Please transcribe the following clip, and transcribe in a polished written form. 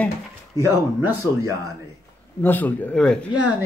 Ya nasıl yani? Nasıl? Evet. Yani.